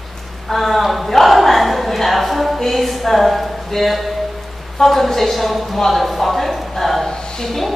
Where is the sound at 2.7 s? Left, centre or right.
Centre.